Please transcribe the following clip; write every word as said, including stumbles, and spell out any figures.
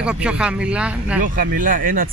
Λίγο πιο χαμηλά, ναι. Πιο χαμηλά ένα.